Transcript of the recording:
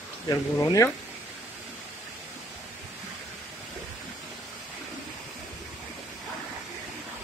ديال بولونيا.